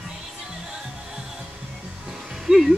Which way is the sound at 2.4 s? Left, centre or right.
Centre.